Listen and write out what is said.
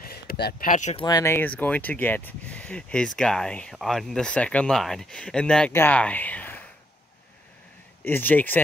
That Patrik Laine is going to get his guy on the second line. And that guy is Jake.